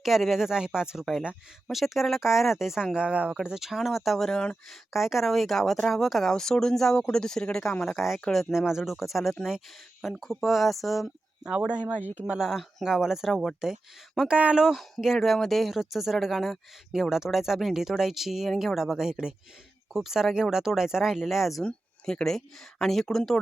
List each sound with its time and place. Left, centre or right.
0.0 s speech: centre
1.6 s speech: centre
4.3 s speech: centre
4.7 s speech: centre
11.7 s speech: right
12.2 s speech: centre
14.3 s speech: centre
14.8 s speech: centre
21.6 s speech: centre